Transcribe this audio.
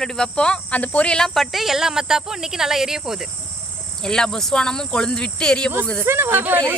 இப்படி வைப்போம். அந்த பொரியெல்லாம் பட்டு எல்லா மத்தாப்பும் இன்னைக்கு நல்லா எரிய போகுது. எல்லா புஸ்வானமும் கொழுந்து விட்டு எரிய போகுது.